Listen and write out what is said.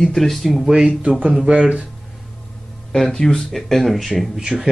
Interesting way to convert and use energy which you